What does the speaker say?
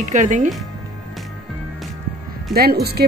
कर देंगे। Then उसके